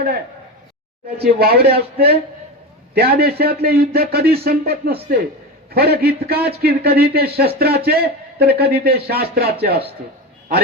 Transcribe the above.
आहे. त्याची वावडे असते, त्या देशातले युद्ध कधीच संपत नसते. फरक इतकाच की कधी ते शस्त्राचे तर कधी ते शास्त्राचे असते. अरे.